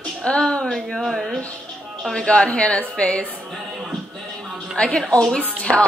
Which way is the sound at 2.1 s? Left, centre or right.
Left.